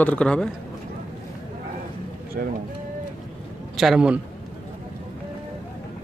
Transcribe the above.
কত করে হবে? 4 মণ। 4 মণ।